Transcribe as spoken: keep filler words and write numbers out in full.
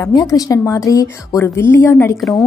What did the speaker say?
ரம்யா கிருஷ்ணன் மாதிரி ஒரு வில்லியா நடிக்கணும்.